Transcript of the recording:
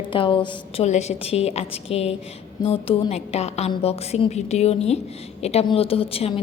তাও চলে এসেছি আজকে নতুন একটা আনবক্সিং ভিডিও নিয়ে। এটা মূলত হচ্ছে আমি